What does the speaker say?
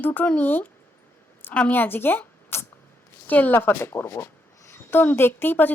দুটো নিয়েই আমি আজকে কেল্লা ফতে করব। তো দেখতেই পাচ্ছি।